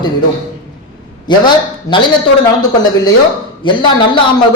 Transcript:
விடும். எவர் நளினத்தோடு நடந்து கொள்ளவில்லையோ எல்லா நல்ல அமல்களும்.